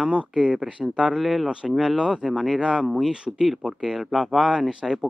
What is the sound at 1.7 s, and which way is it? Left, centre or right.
Speech, centre.